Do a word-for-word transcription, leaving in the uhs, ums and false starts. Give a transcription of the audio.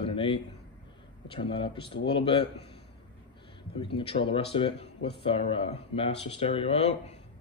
And eight. We'll turn that up just a little bit. Then we can control the rest of it with our uh, master stereo out.